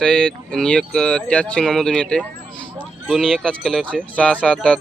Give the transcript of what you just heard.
आणि एक त्याच शिंगामधून येते. दोन्ही एकाच कलरचे, सहा सहा दात.